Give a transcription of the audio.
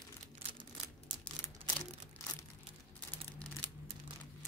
(no speech)